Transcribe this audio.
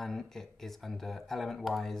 And it is under ElementWise.